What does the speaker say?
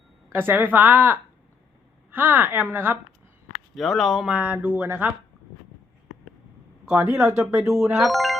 กระแสไฟฟ้า 5 แอมป์นะครับ เดี๋ยวเรามาดูกันนะครับ ก่อนที่เราจะไปดูนะครับ